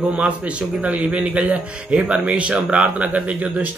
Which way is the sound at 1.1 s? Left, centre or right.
Right.